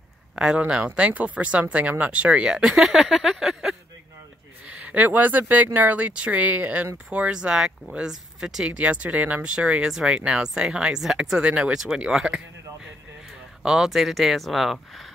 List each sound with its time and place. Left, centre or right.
0.4 s speech: centre
0.8 s speech: right
2.4 s speech: centre
4.6 s speech: right
7.1 s speech: right
8.6 s speech: right
9.8 s speech: centre
11.4 s speech: right
11.7 s speech: centre
13.6 s speech: centre